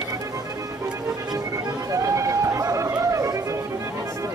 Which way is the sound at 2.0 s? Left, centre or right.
Right.